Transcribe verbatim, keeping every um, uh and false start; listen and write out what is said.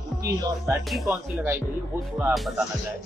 Scooty है और battery कौन सी लगाई गई है वो थोड़ा आप बताना चाहें।